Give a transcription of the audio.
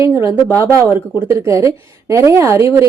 வந்து பாபா அவருக்கு கொடுத்துருக்காரு. நிறைய அறிவுரை.